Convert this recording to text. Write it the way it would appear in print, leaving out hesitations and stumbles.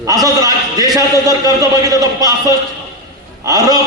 असंच देशाचं जर कर्ज बघितलं तर 65 अरब.